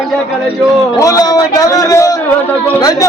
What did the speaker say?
கேட்கலையோ. ஊர்ல அவன் தலைவர்.